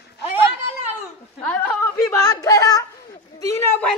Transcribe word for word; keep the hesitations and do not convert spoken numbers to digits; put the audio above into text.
अरे वो भी भाग गया। तीनों।